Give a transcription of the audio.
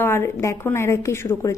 আর দেখো না এরা কি শুরু করেছে।